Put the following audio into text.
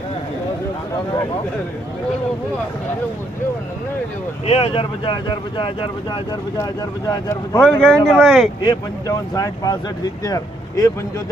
એ 1050, 1050, 1050, 1050, 1050, 1050. Full guarantee ભાઈ. એ 55, 60, 65, 70, એ 75.